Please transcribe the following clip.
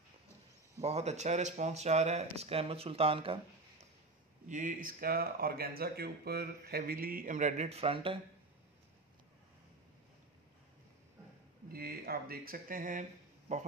बहुत अच्छा रिस्पॉन्स जा रहा है इसका अहमद सुल्तान का। ये इसका ऑर्गेन्जा के ऊपर heavily embroidered front है, ये आप देख सकते हैं। बहुत।